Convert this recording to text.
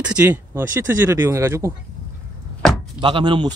시트지를 이용해 가지고 마감해 놓은 모습.